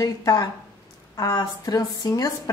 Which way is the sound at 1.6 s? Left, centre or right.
Left.